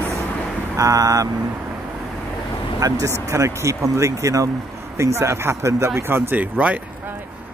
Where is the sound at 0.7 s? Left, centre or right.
Right.